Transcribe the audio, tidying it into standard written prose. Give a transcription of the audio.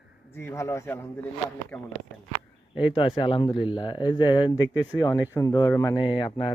জি ভালো আছি আলহামদুলিল্লাহ, আপনি কেমন আছেন? এই তো আছে আলহামদুলিল্লাহ। এই যে দেখতেছি অনেক সুন্দর, মানে আপনার।